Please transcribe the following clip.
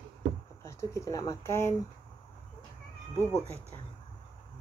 Lepas tu kita nak makan bubur kacang.